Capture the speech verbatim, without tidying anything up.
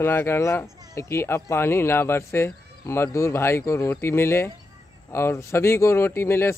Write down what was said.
करना कि अब पानी ना बरसे, मजदूर भाई को रोटी मिले और सभी को रोटी मिले।